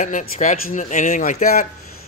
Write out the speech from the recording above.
It, scratching it, anything like that.